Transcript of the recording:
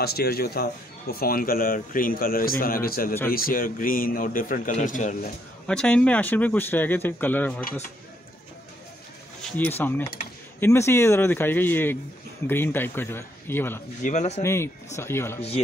Last year जो था वो fawn colour, cream colour इस तरह के चल रहे थे। इस ईयर ग्रीन और डिफरेंट कलर चल रहे हैं। अच्छा, इनमें आशिर में कुछ रह गए थे कलर हमारे पास, ये सामने इनमें से ये ज़रा दिखाई गई, ये ग्रीन टाइप का जो है, ये वाला। ये वाला सर? नहीं, ये वाला। ये।